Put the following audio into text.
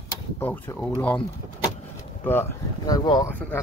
Bolt it all on. But you know what, I think that's